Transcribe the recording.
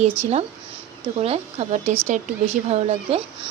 দিয়েছিলাম, তো করে খাবার টেস্টটা একটু বেশি ভালো লাগবে।